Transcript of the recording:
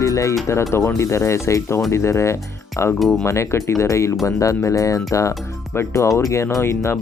ಈ ಥರ ತೊಗೊಂಡಿದ್ದಾರೆ, ಸೈಟ್ ತೊಗೊಂಡಿದ್ದಾರೆ ಹಾಗೂ ಮನೆ ಕಟ್ಟಿದ್ದಾರೆ ಇಲ್ಲಿ ಬಂದಾದಮೇಲೆ ಅಂತ. ಬಟ್ ಅವ್ರಿಗೇನೋ ಇನ್ನೂ.